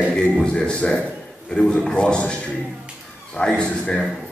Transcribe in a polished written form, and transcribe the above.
Gate was their set, but it was across the street. So I used to stand from